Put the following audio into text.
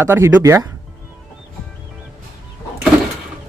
Hidup ya.